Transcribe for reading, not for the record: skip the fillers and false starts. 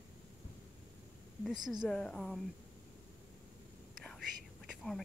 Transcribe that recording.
This is a, oh shoot, which form?